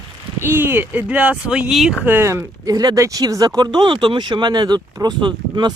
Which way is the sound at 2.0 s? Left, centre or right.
Right.